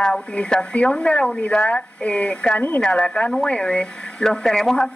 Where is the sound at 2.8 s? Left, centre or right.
Centre.